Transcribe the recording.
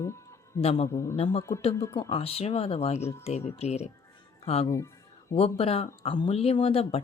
ನಮಗೂ ನಮ್ಮ ಕುಟುಂಬಕ್ಕೂ ಆಶೀರ್ವಾದವಾಗಿರುತ್ತೇವೆ ಪ್ರಿಯರೇ. ಹಾಗೂ ಒಬ್ಬರ ಅಮೂಲ್ಯವಾದ.